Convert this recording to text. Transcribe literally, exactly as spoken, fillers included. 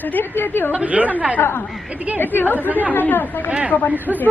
यति हो। यतिकै। यति हो।